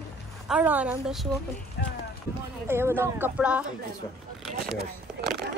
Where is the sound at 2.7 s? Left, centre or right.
Centre.